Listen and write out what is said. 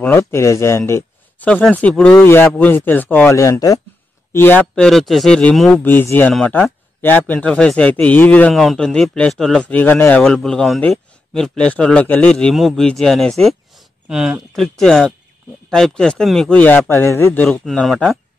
తెలియజేయండి. So friends, ఇప్పుడు ఈ యాప్ గురించి తెలుసుకోవాలి అంటే ఈ యాప్ పేరు వచ్చేసి రిమూవ్ బీజీ అనమాట. యాప్ ఇంటర్ఫేస్ అయితే ఈ విధంగా ఉంటుంది. ప్లే స్టోర్లో ఫ్రీగానే అవైలబుల్గా ఉంది. మీరు ప్లే స్టోర్లోకి వెళ్ళి రిమూవ్ బీజీ అనేసి టైప్ చేస్తే మీకు ఈ యాప్ అనేది దొరుకుతుంది అనమాట.